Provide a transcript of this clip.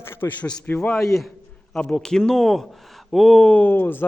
Хтось щось співає, або кіно. О,